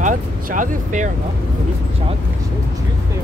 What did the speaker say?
자드 페어인가? Jodd Fair.